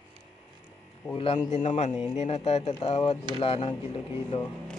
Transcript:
Ulam din naman eh. Hindi na tayo tatawad. Wala nang kilo-kilo.